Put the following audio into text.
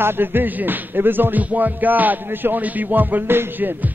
Division. If it's only one God, then it should only be one religion.